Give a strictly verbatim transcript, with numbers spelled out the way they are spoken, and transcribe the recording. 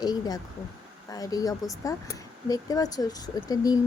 এই দেখো পায়ের এই অবস্থা, দেখতে পাচ্ছ? এটা নীল।